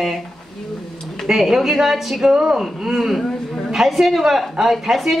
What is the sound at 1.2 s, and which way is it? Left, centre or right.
Speech, centre.